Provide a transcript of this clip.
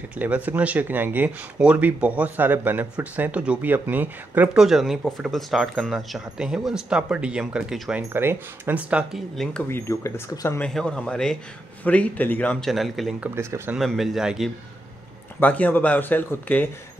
Level signal share किए जाएंगे और भी बहुत सारे बेनिफिट्स हैं। तो जो भी अपनी crypto journey profitable start करना चाहते हैं वो इंस्टा पर डीएम करके ज्वाइन करें। इंस्टा की लिंक वीडियो के डिस्क्रिप्शन में है और हमारे free Telegram channel के लिंक डिस्क्रिप्शन में मिल जाएगी। बाकी यहाँ पर बाय और सेल खुद के।